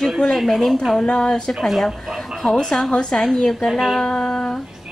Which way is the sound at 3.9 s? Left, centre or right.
Centre.